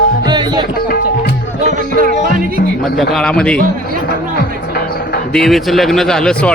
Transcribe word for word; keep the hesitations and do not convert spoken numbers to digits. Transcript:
मधल्या काळामध्ये देवीचं लग्न झालं सोळा.